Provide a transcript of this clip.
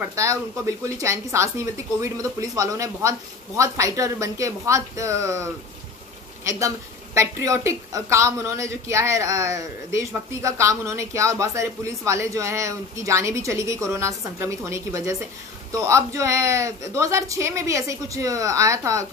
पड़ता है और उनको बिल्कुल ही चैन की सांस नहीं मिलती। कोविड में तो पुलिस वालों ने बहुत बहुत फाइटर बन के बहुत एकदम पैट्रियोटिक काम उन्होंने जो किया है, देशभक्ति का काम उन्होंने किया, और बहुत सारे पुलिस वाले जो हैं उनकी जानें भी चली गई कोरोना से संक्रमित होने की वजह से। तो अब जो है 2006 में भी ऐसे ही कुछ आया था।